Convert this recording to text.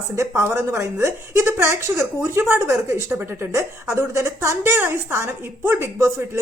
Power എന്ന് പറയുന്നത്. ഇത് പ്രേക്ഷകർക്ക് ഒരുപാട് പേർക്ക് ഇഷ്ടപ്പെട്ടിട്ടുണ്ട്. അതുകൊണ്ട് തന്നെ തന്റേതായ സ്ഥാനം ഇപ്പോൾ ബിഗ് ബോസ് വീട്ടിൽ